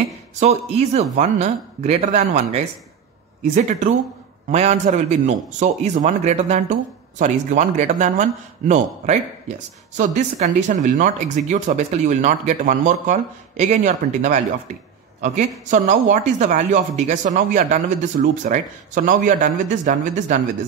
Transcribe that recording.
So is 1 greater than 1, guys? Is it true? My answer will be no. So is 1 greater than 2? Sorry, is 1 greater than 1? No, right? Yes. So this condition will not execute. So basically you will not get one more call. Again, you are printing the value of t. Okay. So now what is the value of d, guys? So now we are done with this loops, right? So now we are done with this, done with this, done with this.